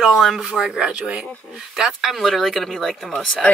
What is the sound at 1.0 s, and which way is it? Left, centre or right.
Speech, right.